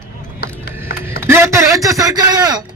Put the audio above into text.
ಇವತ್ತು ರಾಜ್ಯ ಸರ್ಕಾರ.